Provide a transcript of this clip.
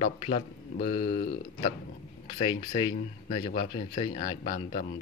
10ផ្លិតបើទឹកផ្សេងផ្សេងនៅចង្វាក់ផ្សេងផ្សេងអាចបានត្រឹម។